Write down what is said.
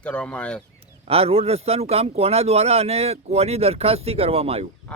કરવામાં આવ્યા છે. આ રોડ રસ્તાનું કામ કોના દ્વારા અને કોની દરખાસ્તથી કરવામાં આવ્યું?